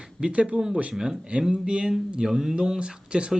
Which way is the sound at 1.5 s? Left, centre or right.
Right.